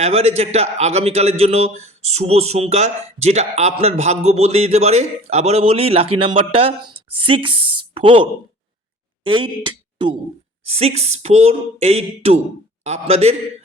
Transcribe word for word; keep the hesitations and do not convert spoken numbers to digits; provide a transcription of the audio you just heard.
Average একটা আগামীকালের জন্য শুভ সংখ্যা, যেটা আপনার ভাগ্য বদলে দিতে পারে। আবারও বলি, লাকি নাম্বারটা six four eight two, six four eight two আপনাদের।